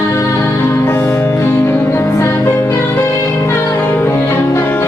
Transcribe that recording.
기도봉사 특별히 마음 훈련.